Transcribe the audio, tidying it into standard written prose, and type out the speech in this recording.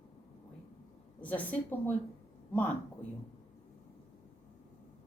Засипемо манкою.